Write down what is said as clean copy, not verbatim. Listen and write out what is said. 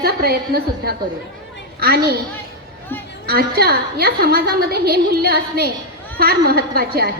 प्रयत्न सुद्धा करू. आणि आजच्या या समाजामध्ये हे मूल्य असणे फार महत्त्वाचे आहे.